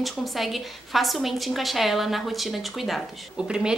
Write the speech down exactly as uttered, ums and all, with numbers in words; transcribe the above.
Gente consegue facilmente encaixar ela na rotina de cuidados. O primeiro